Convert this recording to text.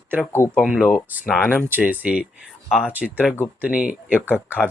చిత్రకూపంలో స్నానం చేసి ఆ చిత్రగుప్తుని యొక్క కథ.